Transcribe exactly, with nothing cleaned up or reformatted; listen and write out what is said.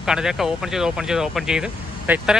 ഇതൊക്കെ ഓപ്പൺ ചെയ്ത് ഓപ്പൺ ചെയ്ത് ഓപ്പൺ ചെയ്ത് ഇത്രയും.